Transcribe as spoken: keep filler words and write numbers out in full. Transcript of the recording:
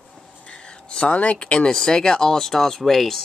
Sonic and the Sega All-Stars Race.